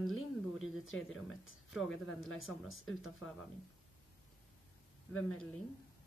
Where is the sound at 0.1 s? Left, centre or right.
Left.